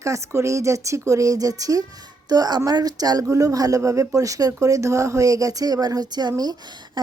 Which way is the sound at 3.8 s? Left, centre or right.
Right.